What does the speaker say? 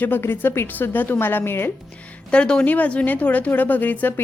भगरीचं पीठसुद्धा तुम्हाला मिळेल. तर दोन्ही बाजूने थोडं थोडं भगरीचं पीठ.